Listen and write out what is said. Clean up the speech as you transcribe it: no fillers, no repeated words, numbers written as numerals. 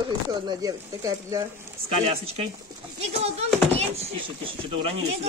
Еще одна девочка такая для... С колясочкой. Мегалодон меньше. Тише, тише, что-то уронили.